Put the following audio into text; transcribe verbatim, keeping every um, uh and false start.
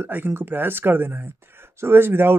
Icon को press कर देना है। So guys without.